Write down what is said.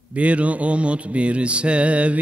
Bir umut, bir sevinç.